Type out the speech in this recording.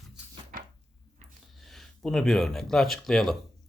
Bunu bir örnekle açıklayalım.